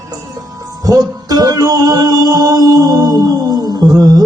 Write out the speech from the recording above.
ಹೊಕ್ಕಳು.